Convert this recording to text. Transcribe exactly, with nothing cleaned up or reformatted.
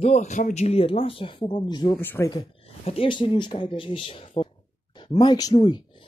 Wil ik ga met jullie het laatste voetbalnieuws doorbespreken. Het eerste nieuws, kijkers, is van Mike Snoei.